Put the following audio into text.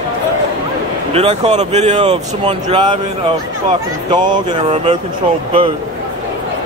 Dude, I caught a video of someone driving a fucking dog in a remote control boat.